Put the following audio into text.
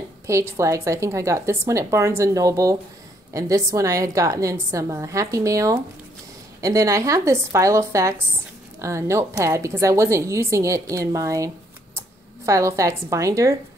Page flags. I think I got this one at Barnes & Noble, and this one I had gotten in some Happy Mail. And then I have this Filofax notepad because I wasn't using it in my Filofax binder.